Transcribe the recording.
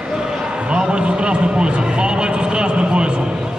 Балл бойцу с красным поясом. Балл бойцу с красным поясом.